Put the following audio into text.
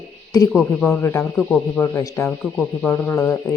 ഒത്തിരി coffee powder ഇട്ട്, അവർക്ക് കോഫി പൗഡർ ഇഷ്ടം. അവർക്ക് കോഫി പൗഡറുള്ളത്.